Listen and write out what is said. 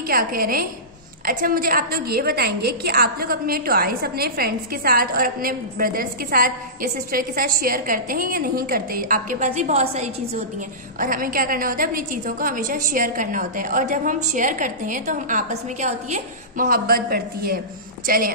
क्या कह रहे हैं? अच्छा, मुझे आप लोग ये बताएंगे कि आप लोग अपने टॉयज अपने फ्रेंड्स के साथ और अपने ब्रदर्स के साथ या सिस्टर के साथ शेयर करते हैं या नहीं करते? आपके पास भी बहुत सारी चीज़ें होती हैं और हमें क्या करना होता है, अपनी चीज़ों को हमेशा शेयर करना होता है। और जब हम शेयर करते हैं तो हम आपस में क्या होती है, मोहब्बत बढ़ती है। चलें।